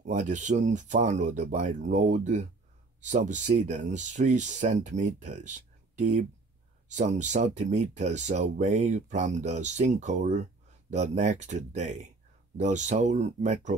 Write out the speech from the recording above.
Was soon followed by road subsidence 3 centimeters deep some 30 meters away from the sinkhole the next day. The Seoul Metro.